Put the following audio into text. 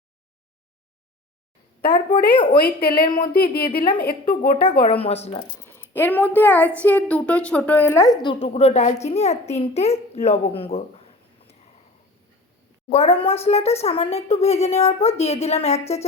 তারপরে ওই তেলের মধ্যেই দিয়ে দিলাম একটু গোটা গরম মশলা। এর মধ্যে আছে দুটো ছোটো এলাচ, দু টুকরো ডালচিনি আর তিনটে লবঙ্গ। গরম মশলাটা সামান্য একটু ভেজে নেওয়ার পর দিয়ে দিলাম 1 চা।